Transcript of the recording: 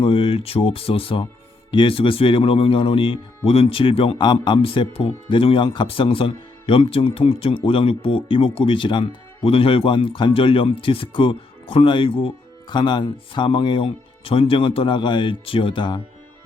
주옵소서. 예수 그리스도의 이름으로 명령하노니 모든 질병, 암, 암세포, 뇌종양, 갑상선, 염증, 통증, 오장육부, 이목구비 질환, 모든 혈관, 관절염, 디스크, 코로나19, 가난, 사망의 영, 전쟁은 떠나갈지어다.